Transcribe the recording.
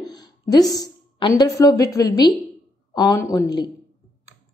This underflow bit will be on only.